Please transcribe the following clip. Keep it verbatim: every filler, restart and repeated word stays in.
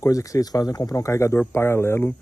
Coisa que vocês fazem é comprar um carregador paralelo.